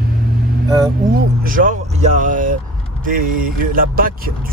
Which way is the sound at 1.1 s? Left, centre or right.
Right.